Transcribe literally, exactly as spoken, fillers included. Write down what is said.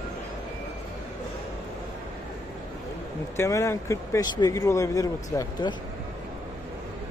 Muhtemelen kırk beş beygir olabilir bu traktör.